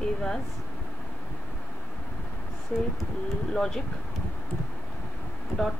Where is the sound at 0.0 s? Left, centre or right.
Centre.